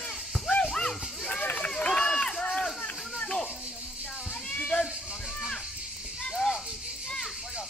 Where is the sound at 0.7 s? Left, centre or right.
Centre.